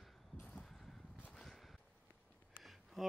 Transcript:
All